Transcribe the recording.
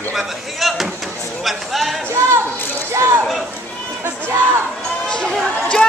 Whether here, whether there. Joe! Joe! Joe!